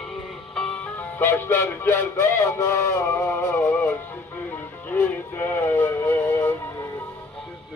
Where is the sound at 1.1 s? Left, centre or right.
Left.